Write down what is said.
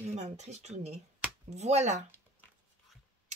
Tristounet. Voilà.